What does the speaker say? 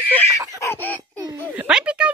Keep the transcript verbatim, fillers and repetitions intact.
Vai picar.